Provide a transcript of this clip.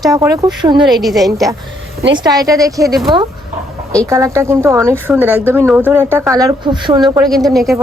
টাকা করে, খুব সুন্দর এই ডিজাইনটা। নেক্সট আরেকটা দেখিয়ে দেবো। এই কালারটা কিন্তু অনেক সুন্দর, একদমই নতুন একটা কালার, খুব সুন্দর করে কিন্তু নেকের।